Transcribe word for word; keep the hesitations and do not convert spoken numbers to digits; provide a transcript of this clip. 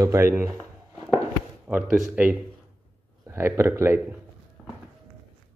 Cobain Ortus delapan Hyperglide.